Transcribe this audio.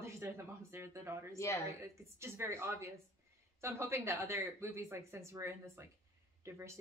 There, the mom's there, the daughter's there, right? Like, it's just very obvious. So I'm hoping that other movies, like, since we're in this like diversity.